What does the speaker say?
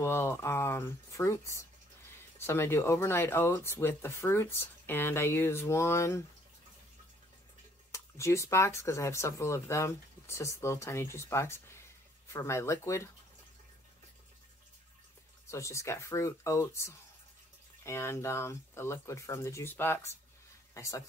Fruits. So I'm going to do overnight oats with the fruits, and I use one juice box because I have several of them. It's just a little tiny juice box for my liquid. So it's just got fruit, oats, and the liquid from the juice box. I suck